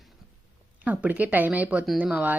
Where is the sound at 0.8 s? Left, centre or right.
Right.